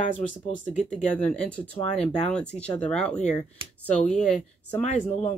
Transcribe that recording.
Guys were supposed to get together and intertwine and balance each other out here. So yeah, somebody's no longer.